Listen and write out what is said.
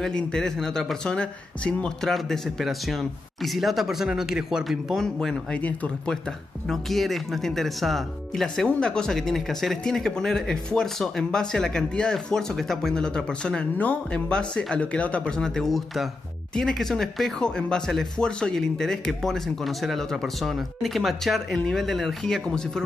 De interés en la otra persona sin mostrar desesperación. Y si la otra persona no quiere jugar ping-pong, bueno, ahí tienes tu respuesta. No quiere, no está interesada. Y la segunda cosa que tienes que hacer es tienes que poner esfuerzo en base a la cantidad de esfuerzo que está poniendo la otra persona, no en base a lo que la otra persona te gusta. Tienes que ser un espejo en base al esfuerzo y el interés que pones en conocer a la otra persona. Tienes que machar el nivel de energía como si fuera